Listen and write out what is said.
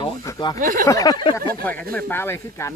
ตัว แต่ของข่อยก็จะไม่ปาไว้คือกัน